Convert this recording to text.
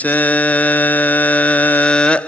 النساء.